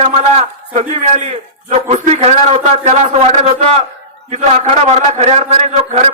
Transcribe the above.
आम्हाला संधी मिळाली. जो कुस्ती खेळणार होता त्याला असं वाटत होतं की जो आखाडा भरला, खऱ्या अर्थाने जो खरे.